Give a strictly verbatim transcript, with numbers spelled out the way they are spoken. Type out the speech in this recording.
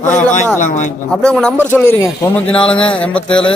பண்ணிக்கலாமா? வாங்கிக்கலாம், வாங்கிக்கலாம். அப்படியே உங்க நம்பர் சொல்லிருங்க. தொண்ணூத்தி நாலுங்க, எண்பத்தேழு.